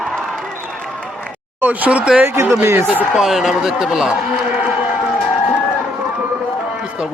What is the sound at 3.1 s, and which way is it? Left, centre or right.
Speech, centre.